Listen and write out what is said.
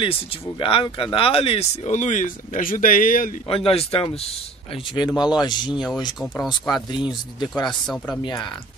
Alice, divulgar no canal, Alice. Ô Luísa, me ajuda aí, Alice. Onde nós estamos? A gente veio numa lojinha hoje comprar uns quadrinhos de decoração pra minha.